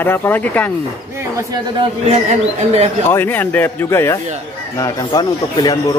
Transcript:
Ada apa lagi, Kang? Ini masih ada dalam pilihan NDF ya. Oh, ini NDF juga ya? Iya. Nah, kan kawan, untuk pilihan burung.